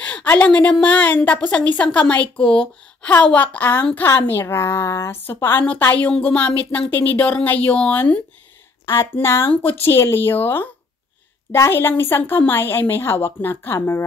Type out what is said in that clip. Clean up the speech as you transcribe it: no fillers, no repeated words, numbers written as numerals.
Alangan naman, tapos ang isang kamay ko, hawak ang camera. So, paano tayong gumamit ng tinidor ngayon at ng kutsilyo? Dahil ang isang kamay ay may hawak na camera.